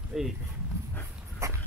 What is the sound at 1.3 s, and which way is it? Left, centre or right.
Dog, right.